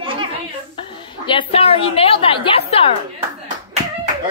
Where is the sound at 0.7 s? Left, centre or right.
Centre.